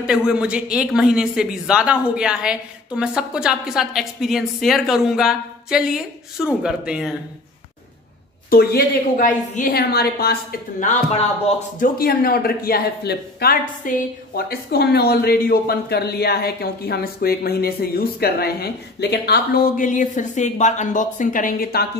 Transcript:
करते हुए मुझे एक महीने से भी ज्यादा हो गया है, तो मैं सब कुछ आपके साथ एक्सपीरियंस शेयर करूंगा। चलिए शुरू करते हैं। तो ये देखो गाइस, ये है हमारे पास इतना बड़ा बॉक्स जो कि हमने ऑर्डर किया है फ्लिपकार्ट से, और इसको हमने ऑलरेडी ओपन कर लिया है क्योंकि हम इसको एक महीने से यूज कर रहे हैं। लेकिन आप लोगों के लिए फिर से एक बार अनबॉक्सिंग करेंगे ताकि